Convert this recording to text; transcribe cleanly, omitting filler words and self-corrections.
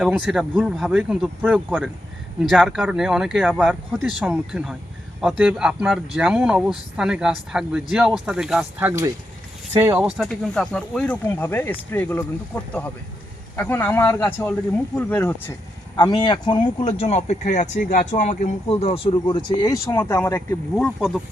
এবং সেটা ভুলভাবেই কিন্তু প্রয়োগ করেন, যার কারণে অনেকে আবার ক্ষতির সম্মুখীন হয়। অতএব আপনার যেমন অবস্থানে গাছ থাকবে, যে অবস্থাতে গাছ থাকবে সেই অবস্থাতে কিন্তু আপনার ওই রকমভাবে স্প্রেগুলো কিন্তু করতে হবে। এখন আমার গাছে অলরেডি মুকুল বের হচ্ছে, আমি এখন মুকুলের জন্য অপেক্ষায় আছি, গাছও আমাকে মুকুল দেওয়া শুরু করেছে। এই সময়তে আমার একটি ভুল পদক্ষেপ।